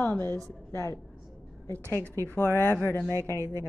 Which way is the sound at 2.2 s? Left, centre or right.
Left.